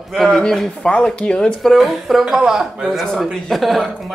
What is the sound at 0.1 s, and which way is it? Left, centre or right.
Speech, centre.